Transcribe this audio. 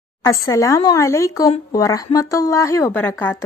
அஸ்ஸலாமு அலைக்கும் வரஹ்மத்துல்லாஹி வபரகாத்து.